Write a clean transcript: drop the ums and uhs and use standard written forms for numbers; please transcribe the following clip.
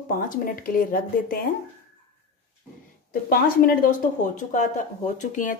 5 minute के लिए रख देते हैं। तो 5 मिनट दोस्तों हो चुकी हैं।